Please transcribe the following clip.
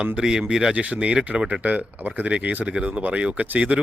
മന്ത്രി MB Rajesh നേരിട്ടിടപെട്ടിട്ട് അവർക്കെതിരെ കേസെടുക്കരുതെന്ന് പറയുകയൊക്കെ ചെയ്തൊരു.